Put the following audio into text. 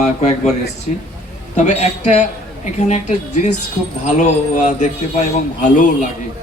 কয়েকবার এসেছি। তবে এখানে একটা জিনিস খুব ভালো দেখতে পাই এবং ভালোও লাগে।